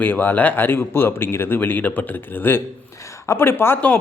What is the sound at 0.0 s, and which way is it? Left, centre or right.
A man's voice, left.